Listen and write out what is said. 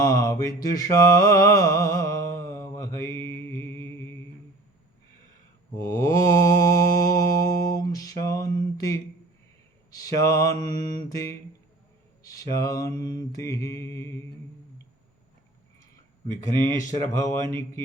വിദ്വിഷാവഹൈ. Om Shanti Shanti Shanti. Vighneshwara ഭവാനിക്ക്.